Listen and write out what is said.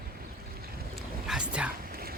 Настя.